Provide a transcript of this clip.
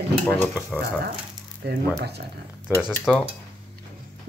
Un poco tostada. Pero no pasa nada. Entonces esto.